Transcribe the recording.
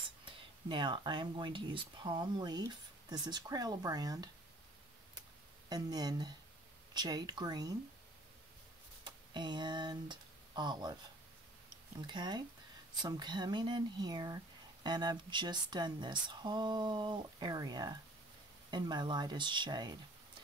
Now I am going to use Palm Leaf. This is Crayola brand. And then Jade Green and Olive. Okay, so I'm coming in here and I've just done this whole area in my lightest shade.